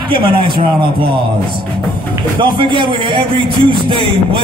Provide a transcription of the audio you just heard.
Give him a nice round of applause. Don't forget, we're here every Tuesday.